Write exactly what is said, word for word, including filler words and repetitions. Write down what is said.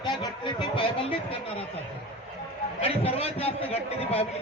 त्या घटनेची पायमल्लीच करणारा शासन आणि सर्वात जास्त घटनेची पायमल्ली.